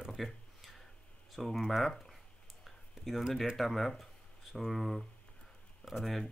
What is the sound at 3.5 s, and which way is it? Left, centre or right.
Speech, centre.